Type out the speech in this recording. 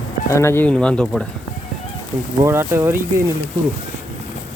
આના જેવીને વાંધો પડે, ગોળ આટે વરી ગઈ ને એટલે પૂરું.